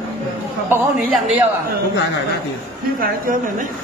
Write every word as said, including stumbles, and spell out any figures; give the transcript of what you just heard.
เพราะเขาหนีอย่างเดียวอ่ะ ผมถ่ายหน่อยหน้าที พี่ขายเจอหน่อยไหม